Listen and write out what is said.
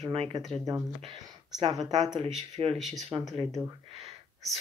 Noi către Domnul. Slavă Tatălui și Fiului și Sfântului Duh!